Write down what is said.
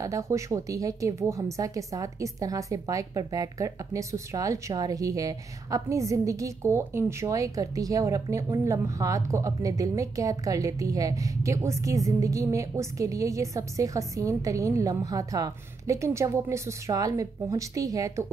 ज़्यादा खुश होती है कि वो हमज़ा के साथ इस तरह से बाइक पर बैठकर अपने ससुराल जा रही है, अपनी ज़िंदगी को इंजॉय करती है और अपने उन लम्हात को अपने दिल में कैद कर लेती है कि उसकी ज़िंदगी में उसके लिए ये सबसे हसीन तरीन लम्हा था। लेकिन जब वो अपने ससुराल में पहुंचती है तो।